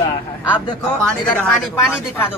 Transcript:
आप देखो पानी, इधर पानी पानी दिखा दो।